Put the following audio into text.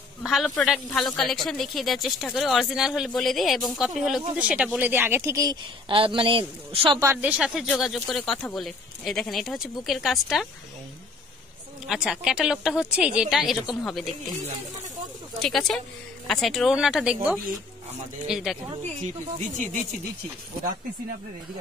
ভালো প্রোডাক্ট, ভালো কালেকশন দেখিয়ে দেওয়ার চেষ্টা করি। অরিজিনাল হলে বলে দিই এবং কপি হলেও কিন্তু সেটা বলে দিই আগে থেকেই, মানে সবারদের সাথে যোগাযোগ করে কথা বলে। এই দেখেন, এটা হচ্ছে বুকের কাজটা। আচ্ছা, ক্যাটালগটা হচ্ছে এই যে, এটা এরকম হবে দেখতে, ঠিক আছে। আচ্ছা, এটার ওড়নাটা দেখবো। এই দেখেন, দিচ্ছি দিচ্ছি দিচ্ছি, ডাকতেছি না আপনার এদিকে।